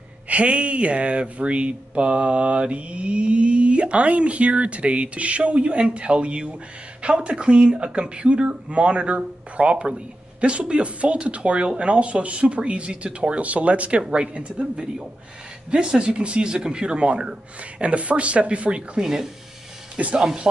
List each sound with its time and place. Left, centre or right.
0.3 s speech: right
14.0 s speech: right
17.8 s speech: right
19.0 s speech: centre